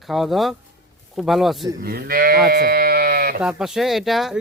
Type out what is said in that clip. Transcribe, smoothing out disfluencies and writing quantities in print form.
খাওয়া দাওয়া খুব ভালো আছে। আচ্ছা, তার পাশে এটা।